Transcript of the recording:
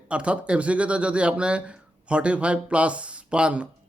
অর্থাৎ এমসিকিউতে যদি আপনি 45+ পান।